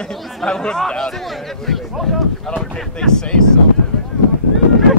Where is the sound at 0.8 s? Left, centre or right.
Centre.